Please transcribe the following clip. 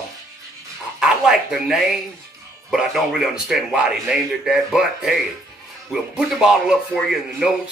I like the name, but I don't really understand why they named it that. But hey, we'll put the bottle up for you in the notes.